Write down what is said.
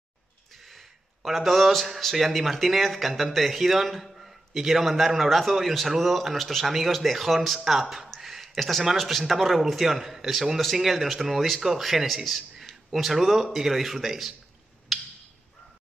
Hola a todos, soy Andy Martínez, cantante de Headon, y quiero mandar un abrazo y un saludo a nuestros amigos de Horns Up. Esta semana os presentamos Revolución, el segundo single de nuestro nuevo disco Génesis. Un saludo y que lo disfrutéis.